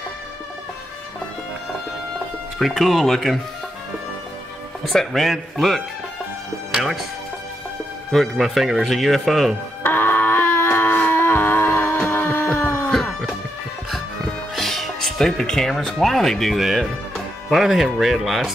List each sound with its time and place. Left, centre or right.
2.6 s a man's voice: centre
4.8 s a man's voice: centre
8.1 s a man's voice: centre
9.8 s music: left
11.1 s a sound: left
12.9 s music: centre
14.2 s speech: centre